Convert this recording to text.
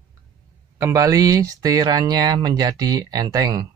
Kembali setirannya menjadi enteng.